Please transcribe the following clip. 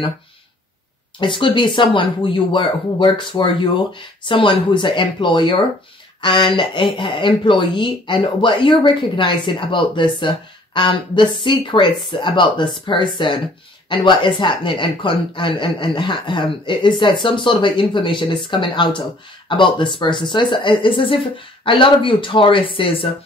This could be someone who works for you, someone who's an employer and an employee. And what you're recognizing about this, the secrets about this person and what is happening, and is that some sort of information is coming out of about this person. So it's as if a lot of you Tauruses,